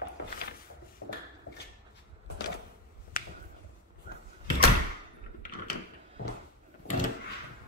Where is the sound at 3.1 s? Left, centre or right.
Left.